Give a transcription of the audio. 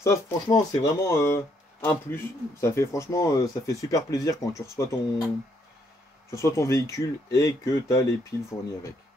Ça, franchement, c'est vraiment un plus. Ça fait franchement, ça fait super plaisir quand tu reçois ton véhicule et que tu as les piles fournies avec.